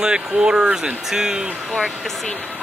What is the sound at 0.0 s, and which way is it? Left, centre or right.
Speech, centre.